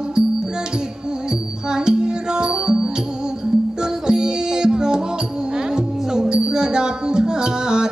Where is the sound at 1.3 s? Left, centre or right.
Centre.